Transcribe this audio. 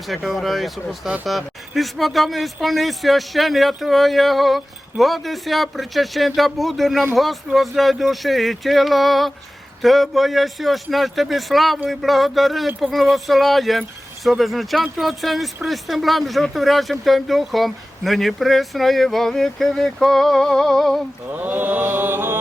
Всякаго врага и супостата. И сподоби исполнитися освящения Твоего, воды сия причащения да будут нам, Господи, во здравие души и тела. Ты бо еси Отец наш, Тебе славу и благодарение, поклон возсылаем, со Безначальным Твоим Отцем и с Пресвятым, Благим и Животворящим Твоим Духом, ныне и присно и во веки веков.